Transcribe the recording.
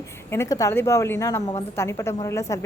எனக்கு தலை தீபாவளினா நம்ம வந்து தனிப்பட்ட முறையில் செலிப்ரேட்.